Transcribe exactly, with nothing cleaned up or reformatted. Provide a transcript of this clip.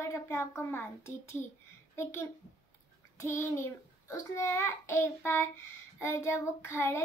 अपने आप को मानती थी, लेकिन थी नहीं। उसने एक बार जब वो खड़े।